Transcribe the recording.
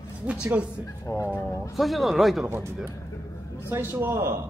ここ違うっすね。ああ、最初のはライトな感じで。最初は。